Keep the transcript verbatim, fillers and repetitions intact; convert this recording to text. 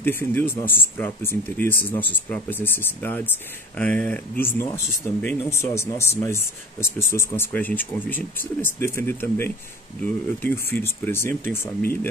Defender os nossos próprios interesses, nossas próprias necessidades, é, dos nossos também, não só as nossas, mas das pessoas com as quais a gente convive. A gente precisa defender também. Do, eu tenho filhos, por exemplo, tenho família.